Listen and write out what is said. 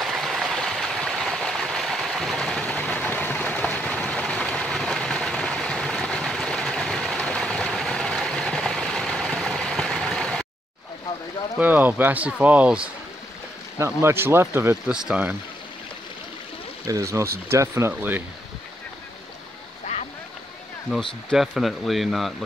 Well, Bassey Falls, not much left of it this time. It is most definitely not.